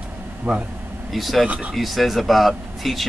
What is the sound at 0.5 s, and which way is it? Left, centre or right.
Speech, right.